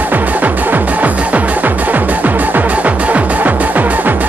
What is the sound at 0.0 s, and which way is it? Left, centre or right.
Music, right.